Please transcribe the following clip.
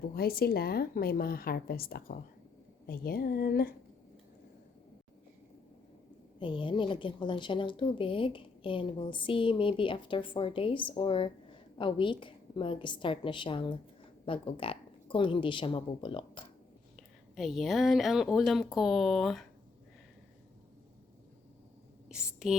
Buhay sila, may ma-harvest ako. Ayan. Ayan, nilagyan ko lang siya ng tubig and we'll see maybe after 4 days or a week, mag-start na siyang mag-ugat kung hindi siya mabubulok. Ayan ang ulam ko. Steam.